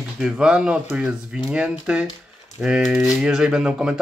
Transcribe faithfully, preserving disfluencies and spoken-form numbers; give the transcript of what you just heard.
Dywano, tu jest zwinięty. Jeżeli będą komentarze,